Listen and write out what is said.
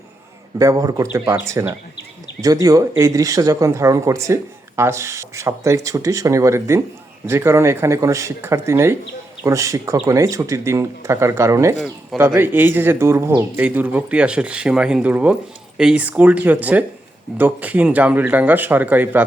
ব্যবহার করতে পারছে না। যদিও এই দৃশ্য যখন ধারণ করছি, আজ সাপ্তাহিক ছুটি, শনিবারের দিন, যে কারণে এখানে কোনো শিক্ষার্থী নেই, কোনো শিক্ষকও নেই ছুটির দিন থাকার কারণে। তবে এই যে যে দুর্ভোগ, এই দুর্ভোগটি আসলে সীমাহীন দুর্ভোগ। এই স্কুলটি হচ্ছে দক্ষিণ জামরুলডাঙ্গা সরকারি।